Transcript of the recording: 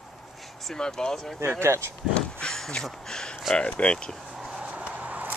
See my balls right there? Here, catch. All right, thank you.